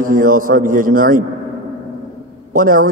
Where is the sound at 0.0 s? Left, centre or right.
Right.